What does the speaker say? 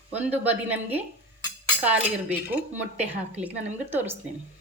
ಒಂದು ಬದಿ ನಮಗೆ ಖಾಲಿ ಇರಬೇಕು ಮೊಟ್ಟೆ ಹಾಕಲಿಕ್ಕೆ. ನಾನು ನಿಮಗೆ ತೋರಿಸ್ತೇನೆ.